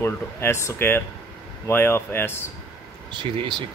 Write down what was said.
Equal to s square y of s. See the S.